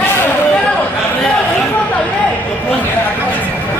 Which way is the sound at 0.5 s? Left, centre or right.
Centre.